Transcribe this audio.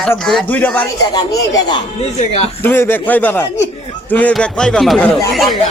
দুইটা বাড়ি। তুমি এই ব্যাগ পাইবা না, তুমি এই ব্যাগ পাইবা না ফেরত।